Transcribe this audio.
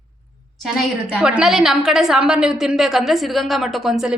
ಚೆನ್ನಾಗಿರುತ್ತೆ. ಒಟ್ನಲ್ಲಿ ನಮ್ಮ ಕಡೆ ಸಾಂಬಾರ್ ನೀವು ತಿನ್ಬೇಕಂದ್ರೆ ಸಿದ್ಧಗಂಗಾ ಮಠಕ್ಕೆ ಒಂದ್ಸಲಿ.